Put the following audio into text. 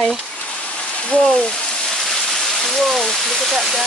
Whoa. Whoa, look at that, guys.